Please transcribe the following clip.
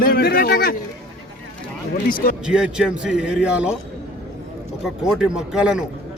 GHMC ఏరియాలో 1 కోటి మొక్కలను